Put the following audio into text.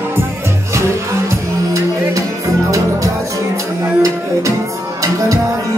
Shake it, I wanna touch it, you can have it.